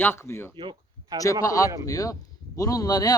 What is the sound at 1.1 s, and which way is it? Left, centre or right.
Speech, right.